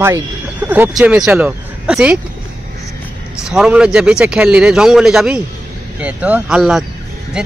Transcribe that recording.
ভাই কোপচে মে চলো। ঠিক শরম লজ্জা বেঁচে খেললি রে, জঙ্গলে যাবি? কে তো? আল্লাহ।